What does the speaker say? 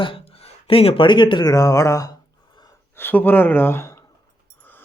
டேய், இங்கே படிக்கட்டு இருக்குடா, வாடா. சூப்பராக இருக்குடா.